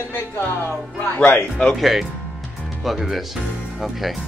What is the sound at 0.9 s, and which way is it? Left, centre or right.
Speech, left.